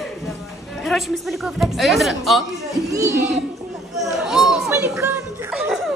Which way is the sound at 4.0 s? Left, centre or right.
Centre.